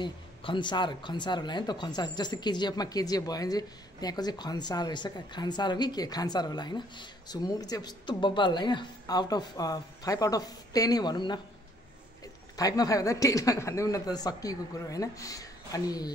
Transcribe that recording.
खन्सार, खन्सार होला होइन त, खन्सार जस्तै केजिएफमा केजिएफ भयो भने चाहिँ त्यहाँको चाहिँ खन्सार रहेछ क्या, खानसार हो कि के खानसार होला होइन। सो मुभी चाहिँ कस्तो बब्बाल होइन, out of 5 out of 10 भनौँ न, 5मा 5 भन्दा 10मा भनिदिउँ न त सकिएको कुरो होइन। अनि।